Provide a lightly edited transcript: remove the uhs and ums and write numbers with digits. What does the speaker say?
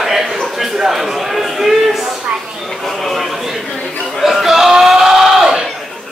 Let's go!